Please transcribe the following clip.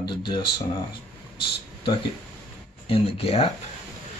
I did this and I stuck it in the gap.